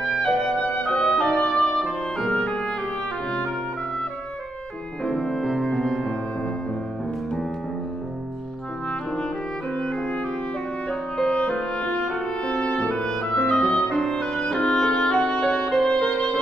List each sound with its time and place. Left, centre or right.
0.1 s music: centre
1.8 s clarinet: centre
5.0 s music: centre
9.8 s clarinet: centre
10.9 s music: centre
13.2 s clarinet: centre
13.5 s clarinet: centre
13.8 s music: centre